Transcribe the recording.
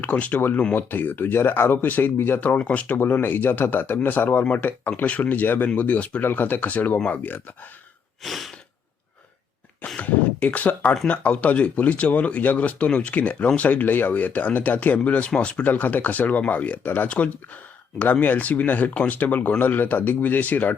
કોન્સ્ટેબલનું મોત થયું હતું, જ્યારે આરોપી સહિત બીજા ત્રણ કોન્સ્ટેબલોને ઈજા થતાં તેમને સારવાર માટે અંકલેશ્વરની જયાબેન મોદી હોસ્પિટલ ખાતે ખસેડવામાં આવ્યા હતા. 108ના આવતા જોઈ પોલીસ જવાનો ઇજાગ્રસ્તોને ઉચકીને રોંગ સાઈડ લઈ આવ્યા હતા અને ત્યાંથી એમ્બ્યુલન્સમાં હોસ્પિટલ ખાતે ખસેડવામાં આવ્યા હતા. રાજકોટ ગ્રામ્ય એલસીબીના હેડ કોન્સ્ટેબલ ગોંડલ રહેતા દિગ્વિજયસિંહ.